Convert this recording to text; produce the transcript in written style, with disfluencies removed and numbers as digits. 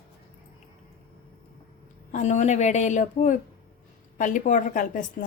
ఆ నూనె వేడయ్యేలోపు పల్లి పౌడర్ కలిపేస్తున్నాను.